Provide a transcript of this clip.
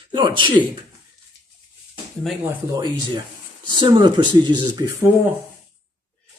They're not cheap. They make life a lot easier. Similar procedures as before.